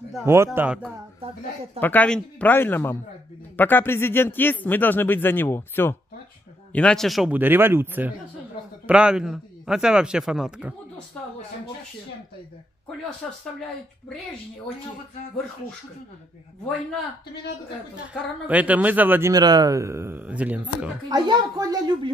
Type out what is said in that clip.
Вот так. Да, так. Пока він, правильно, мам? Пока президент есть, мы должны быть за него. Все. Точно? Иначе что буде? Революция. Правильно. А це вообще фанатка. Йому досталося Там час з вообще. Чим-то йде. Колеса вставляють прежні, оті верхушки. Війна, Тобі надо этот, коронавірус. Поэтому мы за Владимира Зеленского. А я Коля люблю.